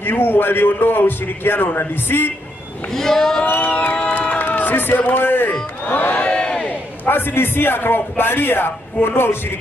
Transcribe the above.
Huu waliondoa ushirikiano na DC. CCM oye! Basi DC akawakubalia kuondoa ushirikiano.